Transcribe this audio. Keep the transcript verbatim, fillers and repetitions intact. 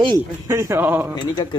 Ini. Ini ke.